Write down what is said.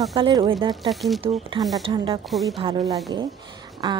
সকালের ওয়েদারটা কিন্তু ঠান্ডা ঠান্ডা, খুবই ভালো লাগে।